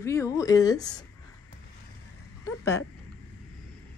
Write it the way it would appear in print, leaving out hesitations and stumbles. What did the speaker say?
View is not bad.